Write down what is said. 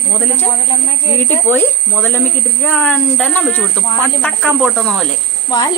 മുതലച്ചൻ വീട്ടിൽ പോയി മുതലമ്മയ്ക്കിട്ട് രണ്ടെണ്ണം വെച്ച് കൊടുത്തു, പട്ടക്കം പൊട്ടുന്ന പോലെ.